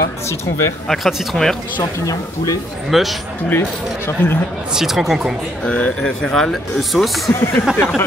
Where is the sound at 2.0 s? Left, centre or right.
Left.